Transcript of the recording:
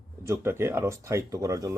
যোগটাকে আরও স্থায়িত্ব করার জন্য।